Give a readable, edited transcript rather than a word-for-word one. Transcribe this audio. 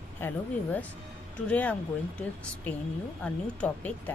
Hello viewers, today I am going to explain you a new topic, that